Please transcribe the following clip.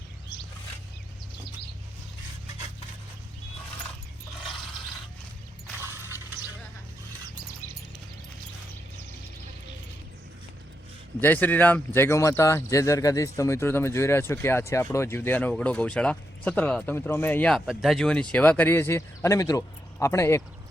જય શ્રી રામ, જય ગૌ માતા, જય દ્વારકાધીશ. તો મિત્રો, તમે જોઈ રહ્યા છો કે આ છે આપણો જીવદયાનો વગડો ગૌશાળા સતરાલા. તો મિત્રો, અમે અહીંયા બધા જીવોની સેવા કરીએ છીએ અને મિત્રો, આપણે એક